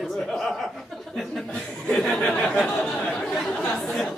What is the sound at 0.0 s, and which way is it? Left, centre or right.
Chuckle, centre.